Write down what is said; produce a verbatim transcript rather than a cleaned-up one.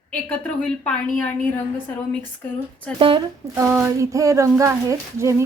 एकत्र होईल पाणी आणि रंग सर्व मिक्स करून. तर इथे रंग आहेत जे मी.